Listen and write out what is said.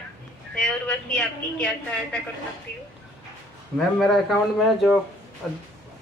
मैं उर्वशी आपकी क्या सहायता कर सकती हूँ? मैम, मेरा अकाउंट में जो।